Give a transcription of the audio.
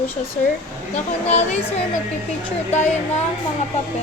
Siya, sir. Na kunwari, sir, magpipicture tayo ng mga papel.